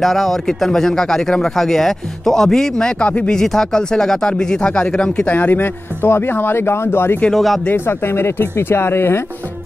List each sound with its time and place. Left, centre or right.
0.0 s speech: centre
3.0 s speech: left
3.3 s speech: centre
5.3 s speech: left
6.0 s speech: left
7.3 s speech: centre
7.7 s speech: left